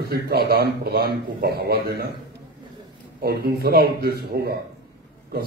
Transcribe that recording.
सांस्कृतिक आदान प्रदान को बढ़ावा देना और दूसरा उद्देश्य होगा।